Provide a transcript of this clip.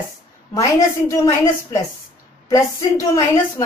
Minus into minus plus, plus into minus.